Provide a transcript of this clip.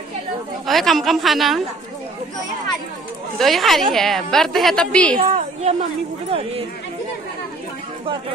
ओए कम कम खाना। दो ही खा रही है, व्रत है तब भी। ये मम्मी को।